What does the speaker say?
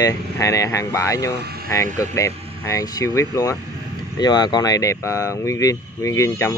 Hàng này hàng bãi nha, hàng cực đẹp, hàng siêu VIP luôn á. Bây giờ con này đẹp, nguyên zin 100.